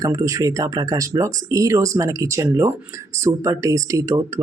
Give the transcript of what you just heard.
Welcome to Shweta Prakash blogs. ఈరోజు మన కిచెన్లో సూపర్ టేస్టీతో.